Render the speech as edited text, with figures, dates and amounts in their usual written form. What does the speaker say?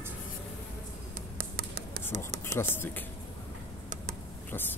Ist auch Plastik. Plastik.